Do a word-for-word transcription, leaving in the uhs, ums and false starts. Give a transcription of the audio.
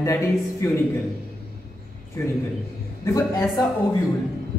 That is funicle. Funicle. देखो ऐसा ovule.